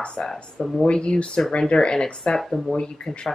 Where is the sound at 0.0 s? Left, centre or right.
Centre.